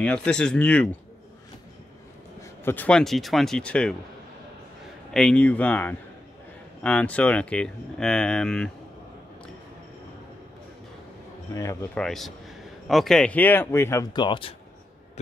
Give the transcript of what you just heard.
This is new for 2022, a new van. And so, okay, they have the price. Okay, here we have got the